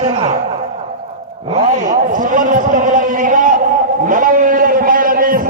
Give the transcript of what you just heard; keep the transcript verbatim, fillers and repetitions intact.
వారి సువర్ణ వేదిక నలభై వేల రూపాయలు.